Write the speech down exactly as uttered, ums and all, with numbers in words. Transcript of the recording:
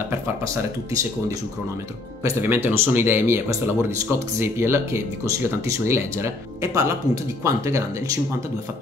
Per far passare tutti i secondi sul cronometro. Queste ovviamente non sono idee mie, questo è il lavoro di Scott Czepiel che vi consiglio tantissimo di leggere e parla appunto di quanto è grande il cinquantadue.